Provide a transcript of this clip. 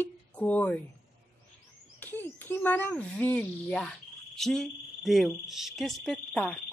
Cor! Que maravilha de Deus, que espetáculo!